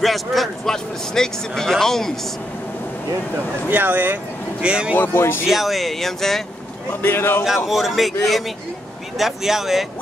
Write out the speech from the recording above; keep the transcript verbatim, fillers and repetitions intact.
Grass cut, watch for the snakes, it be your homies. We out here, you hear me? We out here, you know what I'm saying? Got more to make, you hear me? We definitely out here.